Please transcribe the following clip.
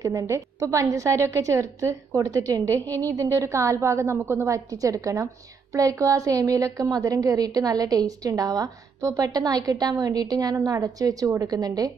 ഇപ്പോൾ പഞ്ചസാരയൊക്കെ ചേർത്ത് കൊടുത്തിട്ടുണ്ട്. ഇനി ഇതിന്റെ ഒരു കാൽഭാഗം നമുക്കൊന്ന് വറ്റിച്ചെടുക്കണം. അപ്പോഴായിരിക്കും ആ സേമിയയിലൊക്കെ മധുരം കയറിയിട്ട് നല്ല ടേസ്റ്റ് ഉണ്ടാവുക. അപ്പോൾ പെട്ടെന്നായി കിട്ടാൻ വേണ്ടിയിട്ട് ഞാനൊന്ന് അടച്ച് വെച്ച് കൊടുക്കുന്നുണ്ട്.